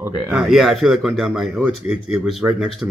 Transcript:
Okay. Yeah, I feel like going down my. Oh, it was right next to